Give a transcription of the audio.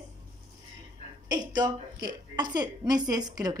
Esto que hace meses creo que